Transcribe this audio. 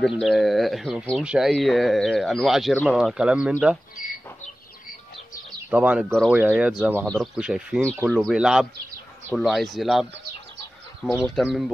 ما فيهمش اي أنواع جيرمان ولا كلام من ده. طبعا الجراوي اهيت زي ما حضراتكم شايفين، كله بيلعب، كله عايز يلعب، هما مهتمين.